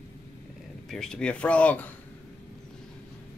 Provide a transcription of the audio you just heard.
It appears to be a frog.